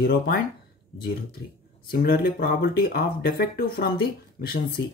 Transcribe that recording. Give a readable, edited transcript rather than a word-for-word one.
0.03. Similarly, probability of defective from the machine C.